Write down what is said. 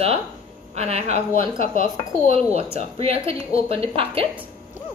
And I have 1 cup of cold water. Brielle, could you open the packet?